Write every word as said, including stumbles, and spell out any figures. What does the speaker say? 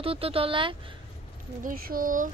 চতুর্থ তলায় দুইশো।